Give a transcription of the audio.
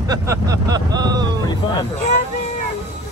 Pretty fun. Kevin!